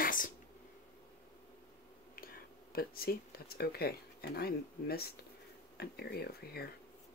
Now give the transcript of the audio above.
Yes! But see, that's okay. And I missed an area over here.